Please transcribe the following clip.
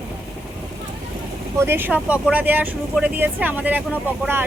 ওদের সব পকোড়া দেওয়া শুরু করে দিয়েছে, আমাদের এখনো পকোড়া।